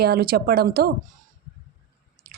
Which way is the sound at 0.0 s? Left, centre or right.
Right.